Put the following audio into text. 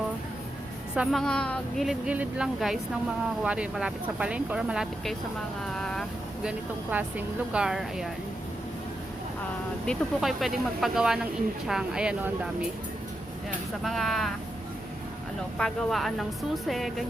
Sa mga gilid-gilid lang guys ng mga kuwari malapit sa palengke or malapit kayo sa mga ganitong klaseng lugar, ayan. Dito po kayo pwedeng magpagawa ng inchang. Ayan o, ang dami. Ayan, sa mga ano, pagawaan ng susi, ganyan.